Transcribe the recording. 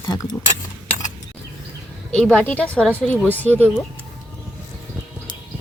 থাকবো। এই বাটিটা সরাসরি বসিয়ে দেব।